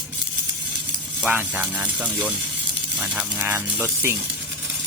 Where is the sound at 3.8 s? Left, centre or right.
Right.